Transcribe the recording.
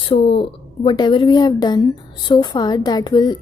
So whatever we have done so far, that will